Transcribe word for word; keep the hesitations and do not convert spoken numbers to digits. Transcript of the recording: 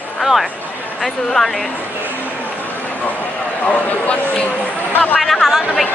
อร่อย ไปซื้อร้านนี้ ต่อไปนะคะเราจะไป